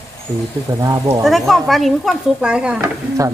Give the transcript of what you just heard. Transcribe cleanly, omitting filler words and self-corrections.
ตีปริศนาบ่ แต่ในความฝันนี่มีความสุขหลายค่ะ สั่น